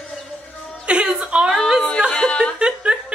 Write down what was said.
His arm is not.